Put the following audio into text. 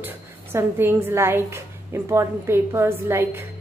Some things like important papers like